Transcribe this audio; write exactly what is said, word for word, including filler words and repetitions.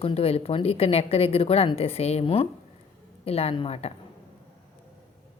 వెళ్ళిపోండి. ఇక్కడ నెక్ దగ్గర కూడా అంతే సేమ్ ఇలా అన్నమాట.